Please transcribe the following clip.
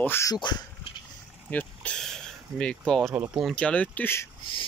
Lassuk. Jött még pár hal a ponty előtt is.